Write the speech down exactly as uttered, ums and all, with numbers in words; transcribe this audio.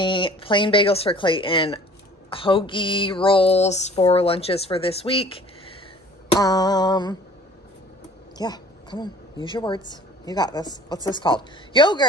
Plain bagels for Clayton, hoagie rolls for lunches for this week. Um, yeah, come on, use your words. You got this. What's this called? Yogurt.